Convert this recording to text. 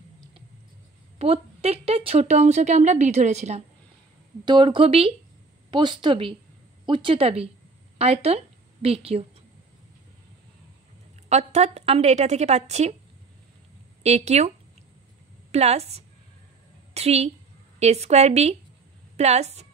প্রত্যেকটা ছোট অংশকে আমরা বি ধরেছিলাম। দৈর্ঘ্য বি, প্রস্থ বি, উচ্চতা বি, আয়তন বি কিউব। অর্থাৎ আমরা এটা থেকে পাচ্ছি a cube plus three a square b plus।